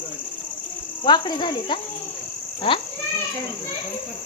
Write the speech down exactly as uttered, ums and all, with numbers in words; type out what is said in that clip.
वाकडी झाली का? हा.